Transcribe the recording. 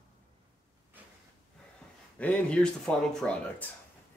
And here's the final product.